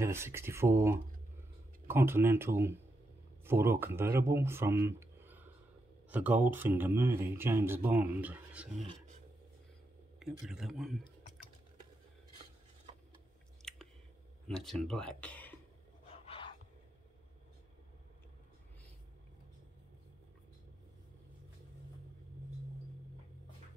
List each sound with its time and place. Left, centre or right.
0.0 s speech: centre
10.1 s a man's voice: centre
13.6 s chewing: centre
14.5 s speech: centre
16.1 s a sound: centre